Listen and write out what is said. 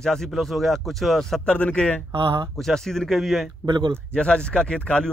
85 plus हो गया, कुछ 70 दिन के हैं, हाँ हाँ, कुछ 80 दिन के भी हैं। बिल्कुल। जैसा जिसका खेत खाली।